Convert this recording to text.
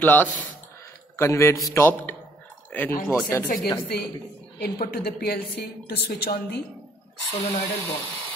Glass, conveyor stopped, and water the sensor gives the input to the PLC to switch on the solenoidal valve.